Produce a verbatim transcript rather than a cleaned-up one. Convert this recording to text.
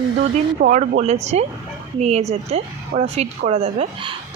দুদিন পর বলেছে নিয়ে যেতে, ওরা ফিট করে দেবে।